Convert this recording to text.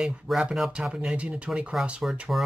Wrapping up topic 19 and 20 crossword tomorrow.